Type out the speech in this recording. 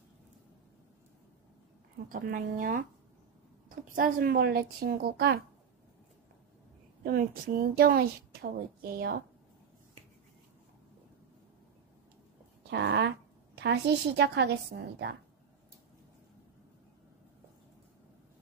잠깐만요. 톱사슴벌레 친구가 좀 진정을 시켜볼게요. 자, 다시 시작하겠습니다.